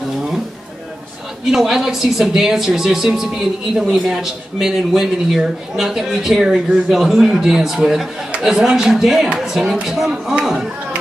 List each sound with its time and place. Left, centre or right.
1.5 s speech: centre